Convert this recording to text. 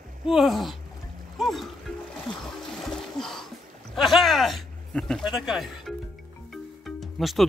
Ага! Это кайф. Ну что,